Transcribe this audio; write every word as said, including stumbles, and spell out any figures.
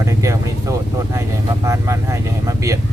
ได้แก้วมณีโซดโทษให้ใหญ่มาพานมันให้ใหญ่มาเบียด